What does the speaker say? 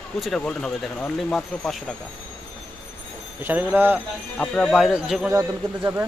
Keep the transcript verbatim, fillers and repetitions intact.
কুচিটা গোল্ডেন হবে। দেখেন অনলি মাত্র পাঁচশো টাকা। এই শাড়িগুলো আপনারা বাইরে যে কোনো জায়গায় কিনতে যাবেন।